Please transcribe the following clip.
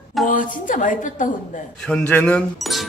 와, 진짜 많이 뺐다 근데. 현재는.